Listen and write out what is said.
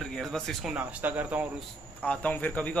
बस इसको नाश्ता करता हूँ और उस आता हूँ फिर कभी।